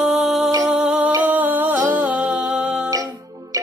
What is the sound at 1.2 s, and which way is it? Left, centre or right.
Music, right.